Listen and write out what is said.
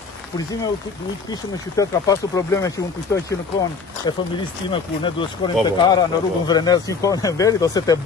Furnizimi me ujë të pijshëm në qytet ka pasur probleme që unë kujtoj që në kohën e fëmijërisë time kur ne duhet shkonim tek ara në rrugën Vrenez që në kohën e Enverit ose te.